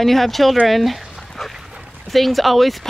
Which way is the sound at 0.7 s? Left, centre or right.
Centre.